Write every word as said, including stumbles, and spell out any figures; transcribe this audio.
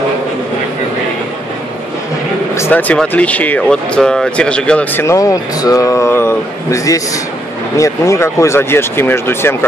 Кстати, в отличие от э, тех же Galaxy Note, э, здесь нет никакой задержки между тем, как